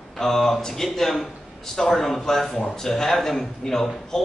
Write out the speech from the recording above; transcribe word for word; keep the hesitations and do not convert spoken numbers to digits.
Uh, to get them started on the platform, to have them, you know, hold.